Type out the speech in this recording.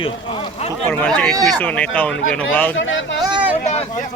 Super માલ છે, 2151 રૂપિયાનો ભાવ.